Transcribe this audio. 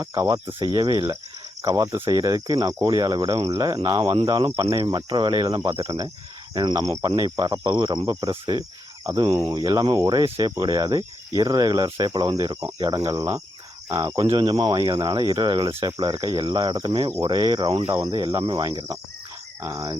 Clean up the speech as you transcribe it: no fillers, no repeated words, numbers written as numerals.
கவாத்து செய்யவே இல்லை. கவாத்து செய்கிறதுக்கு நான் கூலி ஆளை விடவும் இல்லை. நான் வந்தாலும் பண்ணை மற்ற வேலையில் தான் பார்த்துட்டு இருந்தேன். ஏன்னா நம்ம பண்ணை பரப்பவு ரொம்ப பெருசு. அதுவும் எல்லாமே ஒரே ஷேப்பு கிடையாது, இர்ரெகுலர் ஷேப்பில் வந்து இருக்கும் இடங்கள்லாம். கொஞ்சம் கொஞ்சமாக வாங்கிறதுனால இர்ரெகுலர் ஷேப்பில் இருக்க எல்லா இடத்துமே ஒரே ரவுண்டாக வந்து எல்லாமே வாங்கியிருந்தோம்.